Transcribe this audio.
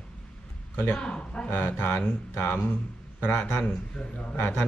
เขาเรียก ฐานถามพระท่าน